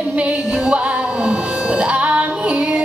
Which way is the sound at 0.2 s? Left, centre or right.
Centre.